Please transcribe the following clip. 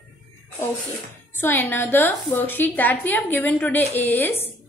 Okay, so another worksheet that we have given today is